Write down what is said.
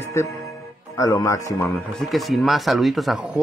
A lo máximo, amigos. Así que sin más, saluditos a